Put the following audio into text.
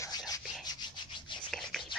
Otro pie. Es que el clima.